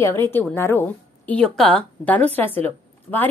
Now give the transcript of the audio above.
ఎవరైతే ఉన్నారో ఈ యొక్క ధనుసు రాశిలో వారి